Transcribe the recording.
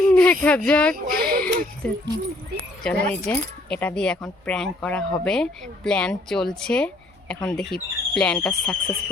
দেখা যাক। চলো, এই যে এটা দিয়ে এখন প্র্যাঙ্ক করা হবে, প্ল্যান চলছে। এখন দেখি প্ল্যানটা সাকসেসফুল।